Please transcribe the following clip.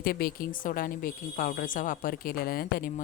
इथे बेकिंग सोडा आणि बेकिंग पावडरचा वापर केलेला आहे, त्याने.